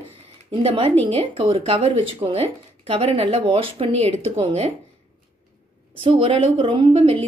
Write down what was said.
இந்த மாதிரி நீங்கள் ஒரு கவர் வச்சுக்கோங்க. கவரை நல்லா வாஷ் பண்ணி எடுத்துக்கோங்க. ஸோ ஓரளவுக்கு ரொம்ப மெல்லி.